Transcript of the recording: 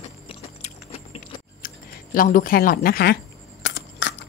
ลองดูแครอทนะคะ